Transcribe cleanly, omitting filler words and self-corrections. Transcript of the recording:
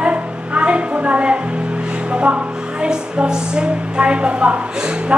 Ai kuna le, Baba, eyes blo same time, Baba.